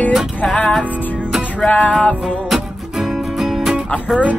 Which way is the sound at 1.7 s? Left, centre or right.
Left.